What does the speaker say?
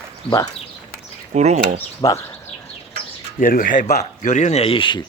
Bak. Kuru mu? Bak. Hey bak görüyorsun ya yeşil.